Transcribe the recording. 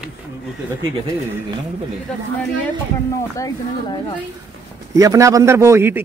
रखी कैसे? रखना नहीं है, पकड़ना होता है, इतने जलाएगा। ये अपने आप अंदर वो हीट।